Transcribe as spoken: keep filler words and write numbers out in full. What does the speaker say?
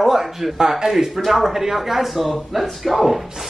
Watch. Alright, anyways, for now we're heading out, guys, so let's go.